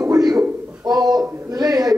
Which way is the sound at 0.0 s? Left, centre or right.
Right.